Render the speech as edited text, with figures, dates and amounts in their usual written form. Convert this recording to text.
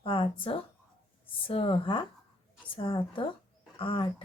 5, 6, 7, 8.